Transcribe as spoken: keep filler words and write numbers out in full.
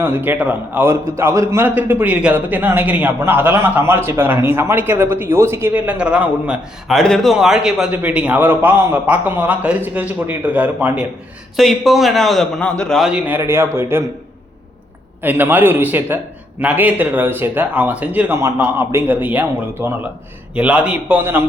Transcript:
வந்து கேட்டுறாங்க. அவருக்கு அவருக்கு மேலே திருட்டு பழி இருக்குது, அதை பற்றி என்ன நினைக்கிறீங்க அப்படின்னா அதெல்லாம் நான் சமாளிச்சுப்பேங்கிறாங்க. நீங்கள் சமாளிக்கிறத பற்றி யோசிக்கவே இல்லைங்கிறதான உண்மை. அடுத்தடுத்து உங்கள் வாழ்க்கையை பார்த்துட்டு போயிட்டீங்க. அவரை பாவம் அவங்க பார்க்கும் போதெல்லாம் கரிச்சு கரிச்சு கொட்டிகிட்டு இருக்காரு பாண்டியன். ஸோ இப்போவும் என்ன ஆகுது அப்படின்னா வந்து ராஜி நேரடியாக போயிட்டு இந்த மாதிரி ஒரு விஷயத்த, நகையை திருடுற விஷயத்த அவன் செஞ்சிருக்க மாட்டான் அப்படிங்கிறது ஏன் உங்களுக்கு தோணலை? எல்லாத்தையும் இப்போ வந்து நம்ப.